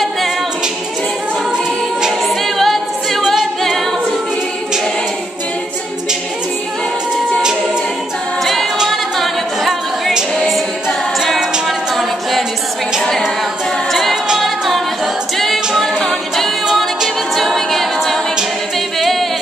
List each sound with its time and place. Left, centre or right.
2.2 s a capella: centre
9.2 s a capella: centre
11.1 s music: centre
15.3 s a capella: centre
18.9 s music: centre